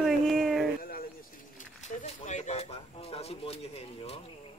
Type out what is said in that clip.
Here. Nalala niyo si Mon Papa, sa si Mon Eugenio.